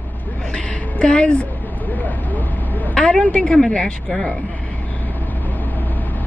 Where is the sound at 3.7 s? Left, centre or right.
Left.